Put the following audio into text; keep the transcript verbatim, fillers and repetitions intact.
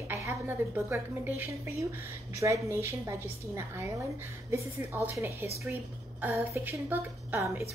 I have another book recommendation for you, Dread Nation by Justina Ireland. This is an alternate history uh, fiction book. Um, it's